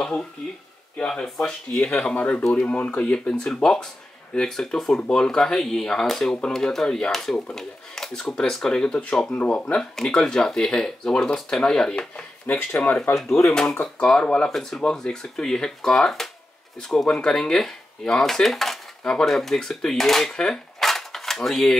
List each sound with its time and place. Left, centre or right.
0.0 s speech: centre
12.5 s speech: left
14.0 s speech: centre